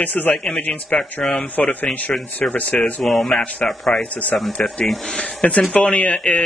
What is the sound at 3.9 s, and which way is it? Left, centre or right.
Speech, left.